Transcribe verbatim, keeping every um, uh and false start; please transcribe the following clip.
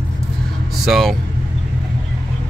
So.